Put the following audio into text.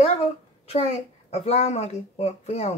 Devil trained a flying monkey. Well, Fiona.